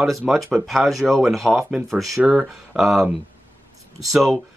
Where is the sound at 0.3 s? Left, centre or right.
Centre.